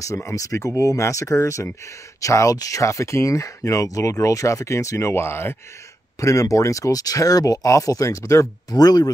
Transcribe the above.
Some unspeakable massacres and child trafficking, you know, little girl trafficking, so you know why. Putting them in boarding schools, terrible, awful things, but they're really